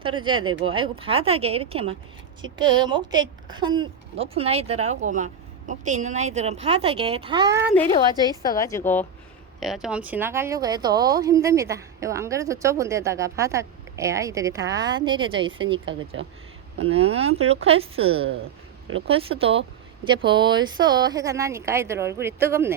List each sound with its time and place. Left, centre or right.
0.0 s a woman's voice: centre
8.4 s a woman's voice: centre
16.2 s speech: right
16.9 s a woman's voice: centre